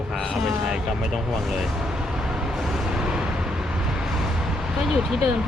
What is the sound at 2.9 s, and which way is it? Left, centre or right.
Vehicle, centre.